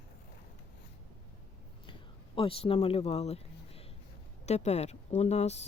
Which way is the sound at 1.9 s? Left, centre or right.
Left.